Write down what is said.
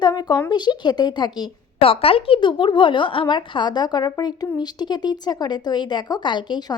তো আমি কম বেশি খেতেই থাকি। সকাল কি দুপুর বলো, আমার খাওয়া দাওয়া করার পর একটু মিষ্টি খেতে ইচ্ছা করে। তো এই দেখো কালকেই।